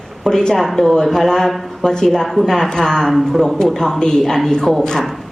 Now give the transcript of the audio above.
บริจาคโดยพระราชวชิรคุณาธารหลวงปู่ทองดีอานิโคค่ะ